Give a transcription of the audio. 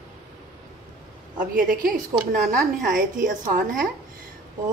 अब ये देखिए, इसको बनाना निहायत ही आसान है।